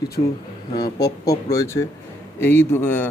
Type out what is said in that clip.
কিছু pop pop রয়েছে। এই।